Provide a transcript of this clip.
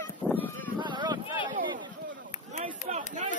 Nice up, nice.